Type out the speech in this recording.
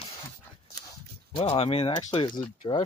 Well, I mean, actually, it's a drive.